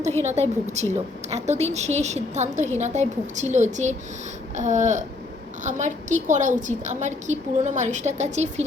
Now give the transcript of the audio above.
হীনতায় ভুগছিল। এতদিন সে সিদ্ধান্তহীনতায় ভুগছিল যে আমার কী করা উচিত, আমার কি পুরনো মানুষটার কাছেই ফিরে।